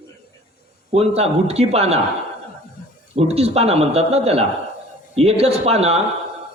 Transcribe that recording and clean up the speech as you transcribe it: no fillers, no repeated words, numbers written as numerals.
कोणता? घुटकी पाना, घुटकीच पाना म्हणतात ना त्याला. एकच पाना.